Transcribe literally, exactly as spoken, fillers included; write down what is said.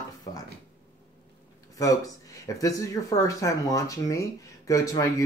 Fun. Folks, if this is your first time watching me, go to my